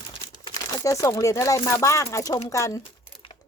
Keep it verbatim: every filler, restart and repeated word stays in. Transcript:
เขาจะส่งเหรียญอะไรมาบ้างอะชมกัน